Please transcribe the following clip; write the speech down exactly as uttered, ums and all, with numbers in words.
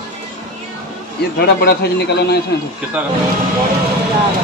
ये थोड़ा बड़ा साइज निकालो ना इसमें। कितना?